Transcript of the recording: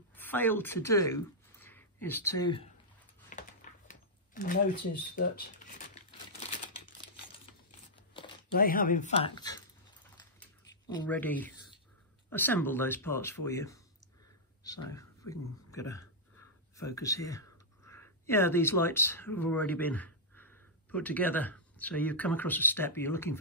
Failed to do is to notice that they have in fact already assembled those parts for you. So if we can get a focus here. Yeah, these lights have already been put together. So you come across a step, you're looking